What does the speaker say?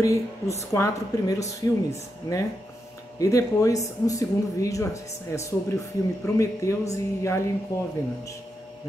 Os quatro primeiros filmes, né? E depois um segundo vídeo é sobre o filme Prometheus e Alien Covenant.